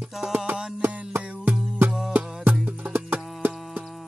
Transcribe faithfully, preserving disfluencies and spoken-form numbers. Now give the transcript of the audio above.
තා නැලෙව්වා දෙන්නා.